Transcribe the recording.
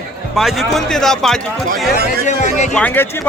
भाजी कोणती आहे? भाजी कोणती आहे? वांग्याची.